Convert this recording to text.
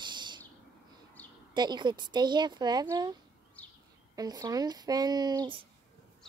That you could stay here forever and find friends.